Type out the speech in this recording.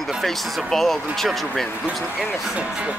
The faces of all them children losing innocence. The